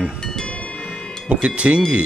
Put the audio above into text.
Bukittinggi.